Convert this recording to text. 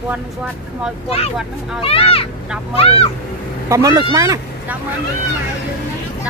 ពន្ធគាត់ខ្មោចពន្ធគាត់ហ្នឹងឲ្យបាន 100,000 10,000 លុយខ្មែរណា 100,000 លុយខ្មែរយើងហ្នឹង។